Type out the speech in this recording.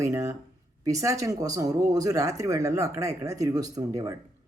పిశాచం కోసం రోజు రాత్రి వేళల్లో అక్కడ ఇక్కడ తిరిగి వస్తూ ఉండేవాడు.